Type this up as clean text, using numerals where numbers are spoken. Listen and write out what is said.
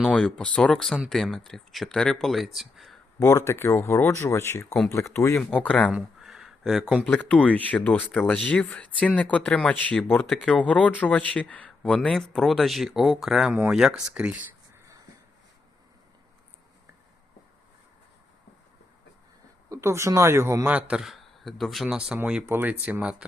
По 40 см, 4 полиці. Бортики огороджувачі комплектуємо окремо. Комплектуючі до стелажів, цінникотримачі, бортики огороджувачі, вони в продажі окремо, як скрізь. Довжина його метр, довжина самої полиці метр.